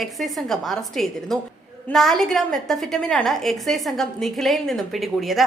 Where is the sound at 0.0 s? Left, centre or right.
Centre.